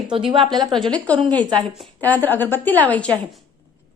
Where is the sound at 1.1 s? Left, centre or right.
Centre.